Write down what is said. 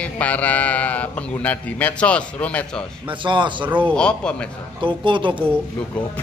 Para pengguna di medsos, ro medsos. Medsos seru. Apa medsos? Toko-toko. Lu goblok.